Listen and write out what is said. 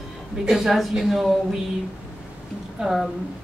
Because as you know, we